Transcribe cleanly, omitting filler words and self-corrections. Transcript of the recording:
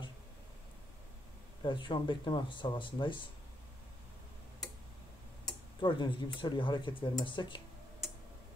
Evet, şu an bekleme safhasındayız. Gördüğünüz gibi sürüye hareket vermezsek.